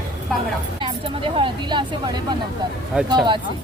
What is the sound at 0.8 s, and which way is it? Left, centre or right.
Vehicle, right.